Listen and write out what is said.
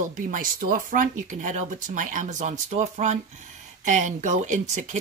Be my storefront. You can head over to my Amazon storefront and go into Kit.